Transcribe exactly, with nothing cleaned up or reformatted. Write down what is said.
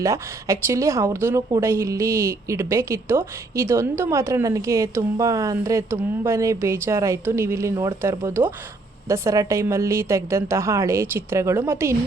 Actually ಅವ್ರದ್ದು ಕೂಡ ಇಲ್ಲಿ ಇಡಬೇಕಿತ್ತು. ಇದೊಂದು ಮಾತ್ರ ನನಗೆ ತುಂಬ ಅಂದರೆ ತುಂಬಾ ಬೇಜಾರಾಯಿತು. ನೀವಿಲ್ಲಿ ನೋಡ್ತಾ ಇರ್ಬೋದು ದಸರಾ ಟೈಮಲ್ಲಿ ತೆಗೆದಂತಹ ಹಳೆಯ ಚಿತ್ರಗಳು ಮತ್ತು ಇನ್ನು.